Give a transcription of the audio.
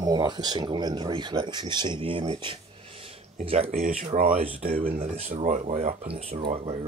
More like a single lens reflex. You see the image exactly as your eyes do, in that it's the right way up and it's the right way.